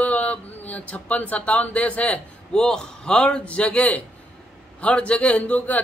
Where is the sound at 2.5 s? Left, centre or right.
Centre.